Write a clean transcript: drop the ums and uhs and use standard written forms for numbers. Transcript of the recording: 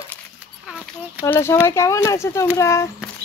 বলো সবাই কেমন আছো তোমরা?